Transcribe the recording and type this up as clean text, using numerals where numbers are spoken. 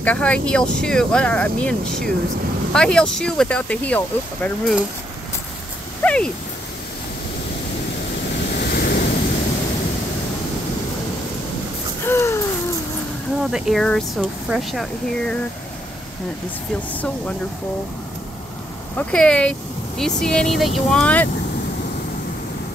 A high heel shoe. Well, I mean shoes. High heel shoe without the heel. Oop, I better move. Hey! Oh, the air is so fresh out here, and it just feels so wonderful. Okay, do you see any that you want?